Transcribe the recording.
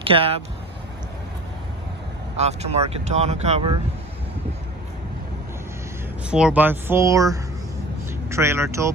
Cab, aftermarket tonneau cover, 4x4, trailer tow.